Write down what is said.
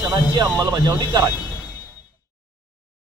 अंमलबजावणी करावी.